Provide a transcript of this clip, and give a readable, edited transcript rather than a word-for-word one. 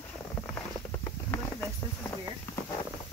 Look at this. This is weird.